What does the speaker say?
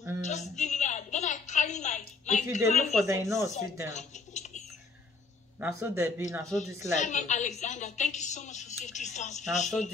Just leave me when I carry my If you dey look for them, you no see them. Na so they be, na so this life Simon be. Alexander, thank you so much for 50 stars. Na so.